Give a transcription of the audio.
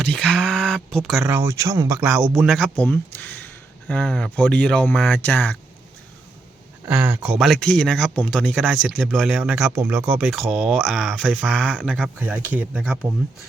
วัสดีครับ พบกับเราช่องบักลาโอบุญนะครับผม พอดีเรามาจาก ขอบ้านเลขที่นะครับ ผมตอนนี้ก็ได้เสร็จเรียบร้อยแล้วนะครับ ผมแล้วก็ไปขอไฟฟ้านะครับ ขยายเขตนะครับ ผม